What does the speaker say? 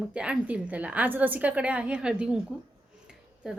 मग ते आणतील त्याला. आज रसिकाकडे आहे हळदी कुंकू. तर.